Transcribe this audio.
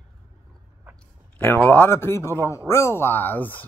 And a lot of people don't realize